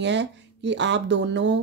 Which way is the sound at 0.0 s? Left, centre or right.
Right.